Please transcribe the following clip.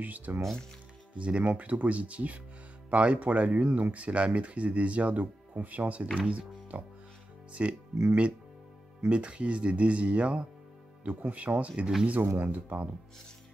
Justement, des éléments plutôt positifs. Pareil pour la lune, donc c'est la maîtrise des désirs, de confiance et de mise... Attends, c'est maîtrise des désirs, de confiance et de mise au monde, pardon.